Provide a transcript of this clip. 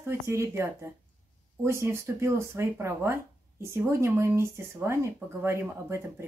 Здравствуйте, ребята! Осень вступила в свои права, и сегодня мы вместе с вами поговорим об этом.